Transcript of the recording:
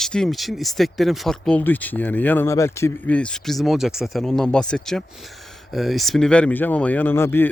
Seçtiğim için, isteklerim farklı olduğu için yani yanına belki bir sürprizim olacak zaten, ondan bahsedeceğim. İsmini vermeyeceğim ama yanına bir